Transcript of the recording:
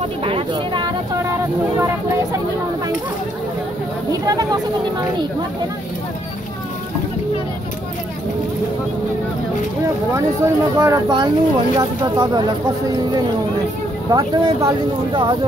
कति भाडा तिरेर आएर चढाएर गरेर कुरा यसरी निमाउनु पाइन्छ? भित्र त कसैको निमाउने हिक्मत थिएन। उहाँ भुवनेश्वरीमा गएर बाल्नु भनिरहेको छ तपाईँहरूलाई, कसैले निमाउने? बाटोमै बालिदिनुहुन्छ हजुर।